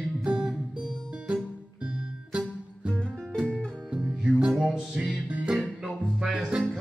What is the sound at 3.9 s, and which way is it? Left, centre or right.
Music, centre.